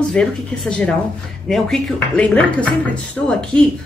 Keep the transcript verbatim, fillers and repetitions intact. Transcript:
Vamos ver o que que é essa geral, né? O que que eu... Lembrando que eu sempre estou aqui.